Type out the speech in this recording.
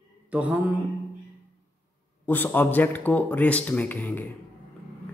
तो हम उस ऑब्जेक्ट को रेस्ट में कहेंगे।